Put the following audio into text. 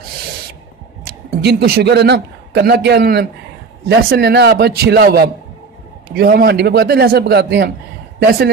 जिनको शुगर है ना, करना क्या उन्होंने लहसुन लेना आप छिला हुआ, जो हम हांडी में पकाते हैं लहसुन पकाते हैं, लहसुन।